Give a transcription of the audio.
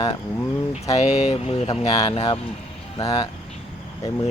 ผมใช้มือทำงานนะครับ นะฮะ ใช้มือ